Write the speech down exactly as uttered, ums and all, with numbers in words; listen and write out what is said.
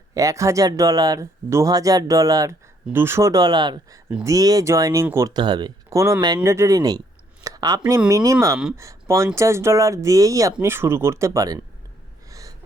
এক হাজার ডলার, দু হাজার ডলার, দুশো ডলার দিয়ে জয়েনিং করতে হবে, কোনো ম্যান্ডেটরি নেই। আপনি মিনিমাম পঞ্চাশ ডলার দিয়েই আপনি শুরু করতে পারেন।